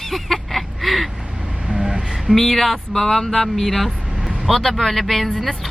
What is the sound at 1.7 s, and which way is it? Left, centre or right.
Vehicle, centre.